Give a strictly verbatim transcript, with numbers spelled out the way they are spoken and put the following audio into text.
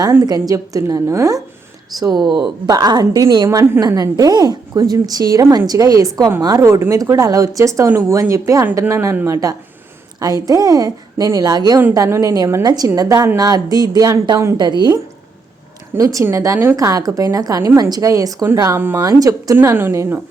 అందుకని చెప్తున్నాను. సో బా ఆంటీని ఏమంటున్నానంటే, కొంచెం చీర మంచిగా వేసుకో అమ్మా, రోడ్డు మీద కూడా అలా వచ్చేస్తావు నువ్వు అని చెప్పి అంటున్నాను అనమాట. అయితే నేను ఇలాగే ఉంటాను, నేను ఏమన్నా చిన్నదాన్నా అది ఇది అంటూ ఉంటుంది. నువ్వు చిన్నదానివి కాకపోయినా కానీ మంచిగా వేసుకుని రా అమ్మా అని చెప్తున్నాను నేను.